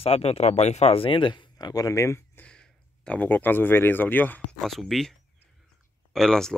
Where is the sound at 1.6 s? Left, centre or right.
Left.